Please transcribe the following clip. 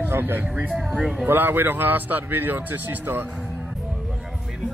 Okay. Grease the grill. Well, I'll wait on her. I'll start the video until she starts.